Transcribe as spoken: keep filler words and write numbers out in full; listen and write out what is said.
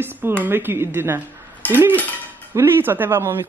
Spoon will make you eat dinner. Will you, will you eat whatever mommy?